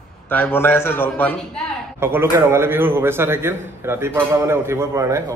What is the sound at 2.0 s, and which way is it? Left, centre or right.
A man's voice, centre.